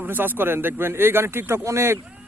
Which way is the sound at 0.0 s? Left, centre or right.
Right.